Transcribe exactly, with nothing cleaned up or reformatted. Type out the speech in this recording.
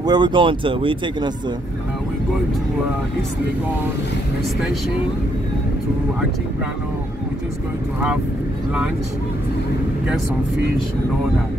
Where we going to? Where you taking us to? Uh, we're going to uh, East Legon Extension to Adjiringanor. We're just going to have lunch, get some fish and all that.